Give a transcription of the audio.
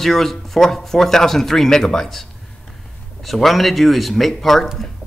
4003 megabytes. So what I'm going to do is make part.